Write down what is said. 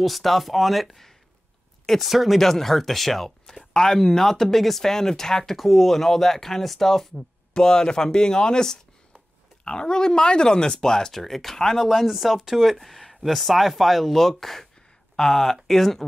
Stuff on it, it certainly doesn't hurt the shell. I'm not the biggest fan of Tacticool and all that kind of stuff, but if I'm being honest, I don't really mind it on this blaster. It kind of lends itself to it. The sci-fi look isn't